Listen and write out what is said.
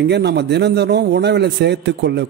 நம்ம தினந்தோறும் உணவில் சேர்த்து கொள்ள.